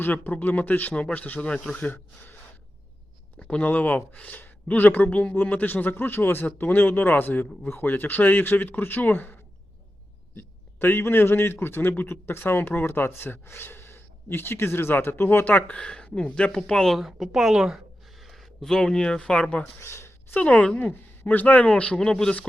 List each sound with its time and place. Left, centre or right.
0.0 s speech: left
3.4 s speech: left
6.4 s speech: left
10.3 s a man's voice: left
15.4 s speech: left; by 17.0 s centre
17.0 s a woman's voice: centre; by 19.7 s left
19.8 s speech: left
20.4 s a man's voice: left
21.9 s speech: centre